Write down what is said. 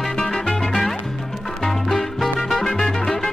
(no speech)